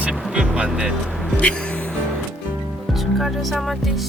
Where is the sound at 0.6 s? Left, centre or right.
Centre.